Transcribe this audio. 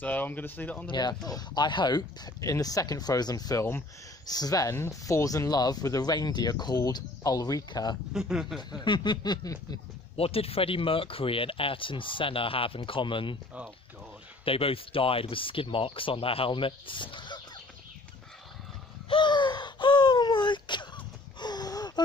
So I'm going to see that on the day before. I hope in the second Frozen film, Sven falls in love with a reindeer called Ulrika. What did Freddie Mercury and Ayrton Senna have in common? Oh, God. They both died with skid marks on their helmets. Oh my God.